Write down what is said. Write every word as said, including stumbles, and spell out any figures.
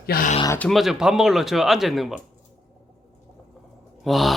야, 정말 저 밥 먹으려고 저 앉아있는 거 봐. 와.